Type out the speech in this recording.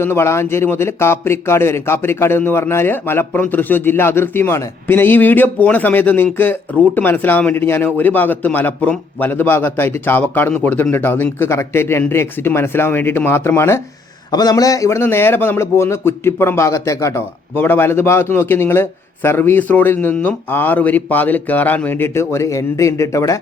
ഒന്ന് വളാഞ്ചേരി മുതൽ കാപ്പിരിക്കാട് വരും. കാപ്പിരിക്കാട് എന്ന് പറഞ്ഞാൽ മലപ്പുറം തൃശ്ശൂർ ജില്ല അതിർത്തിയുമാണ്. പിന്നെ ഈ വീഡിയോ പോണ സമയത്ത് നിങ്ങൾക്ക് റൂട്ട് മനസ്സിലാവാൻ വേണ്ടിയിട്ട് ഞാൻ ഒരു ഭാഗത്ത് മലപ്പുറം, വലത് ഭാഗത്തായിട്ട് ചാവക്കാട് എന്ന് കൊടുത്തിട്ടുണ്ട് കേട്ടോ. അത് നിങ്ങൾക്ക് കറക്റ്റായിട്ട് എൻട്രി എക്സിറ്റ് മനസ്സിലാവാൻ വേണ്ടിയിട്ട് മാത്രമാണ്. അപ്പോൾ നമ്മൾ ഇവിടുന്ന് നേരെ ഇപ്പോൾ നമ്മൾ പോകുന്നത് കുറ്റിപ്പുറം ഭാഗത്തേക്കാട്ടോ. അപ്പോൾ ഇവിടെ വലത് ഭാഗത്ത് നോക്കിയാൽ നിങ്ങൾ സർവീസ് റോഡിൽ നിന്നും 6 വരി പാതയിൽ കയറാൻ വേണ്ടിയിട്ട് ഒരു എൻട്രി ഉണ്ട് കേട്ടോ ഇവിടെ.